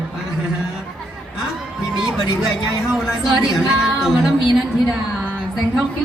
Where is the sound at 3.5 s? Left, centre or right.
Centre.